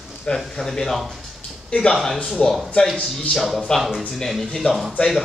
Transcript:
再看这边哦，一个函数哦，在极小的范围之内，你听懂吗？在一个。